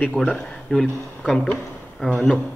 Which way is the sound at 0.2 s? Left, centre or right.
Centre.